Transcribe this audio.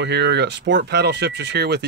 Here we got sport paddle shifters here with the